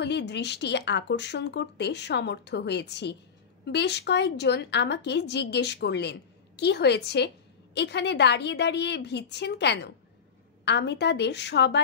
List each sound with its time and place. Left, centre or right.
0.0 s a woman's voice: left